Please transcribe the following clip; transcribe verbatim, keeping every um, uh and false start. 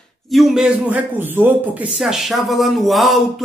E o mesmo recusou porque se achava lá no alto.